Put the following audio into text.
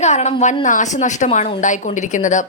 കാരണം വൻ നാശനഷ്ടമാണ് ഉണ്ടായിക്കൊണ്ടിരിക്കുന്നത്.